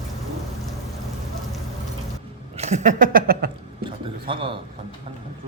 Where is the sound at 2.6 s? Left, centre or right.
Right.